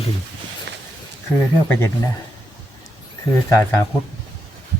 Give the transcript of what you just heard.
ดี คือเรื่องประเด็นนี้นะ คือศาสนาพุทธ